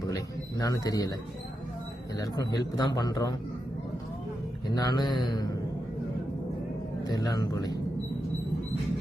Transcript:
நண்பர்களே. என்னான்னு தெரியலை. எல்லாருக்கும் ஹெல்ப் தான் பண்ணுறோம், என்னான்னு தெரியல நண்பர்களே.